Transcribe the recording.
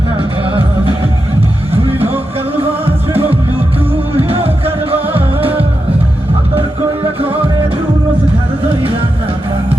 তুই local bus বন্ধু, তুই লোকাল বাস, আদর কইরা ঘরে দুলস ঘর ধইরা না।